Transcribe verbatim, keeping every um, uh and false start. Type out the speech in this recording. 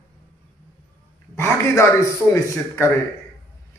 भागीदारी सुनिश्चित करें।